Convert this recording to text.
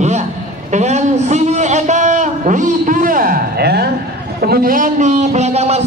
Ya, dengan Sini Eka Widura ya. Kemudian di belakang Mas.